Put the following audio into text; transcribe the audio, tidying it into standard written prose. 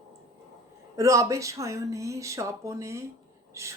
রবে শয়নে স্বপনে।